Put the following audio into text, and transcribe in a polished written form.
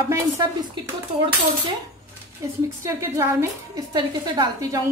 अब मैं इन सब बिस्किट को तोड़ तोड़ के इस मिक्सचर के जार में इस तरीके से डालती जाऊंगी।